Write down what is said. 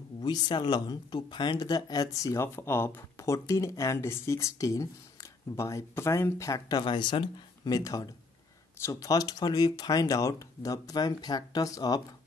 We shall learn to find the HCF of 14 and 16 by prime factorization method. So first of all, we find out the prime factors of